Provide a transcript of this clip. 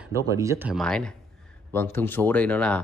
Lốp là đi rất thoải mái này. Vâng, thông số đây nó là.